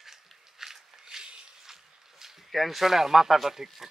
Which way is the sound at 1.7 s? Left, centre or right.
Centre.